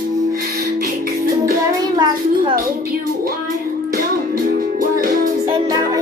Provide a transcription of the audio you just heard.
Pick the very last coat. And now I